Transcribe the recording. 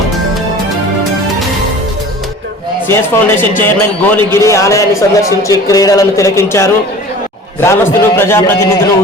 CS foundation chairman Goligiri ఆలయాన్ని సందర్శించి క్రీడలను తిలకించారు. గ్రామస్తులు, ప్రజాప్రతినిధులు.